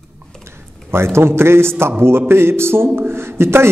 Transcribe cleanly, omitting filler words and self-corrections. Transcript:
Python 3 tabula py e tá aí.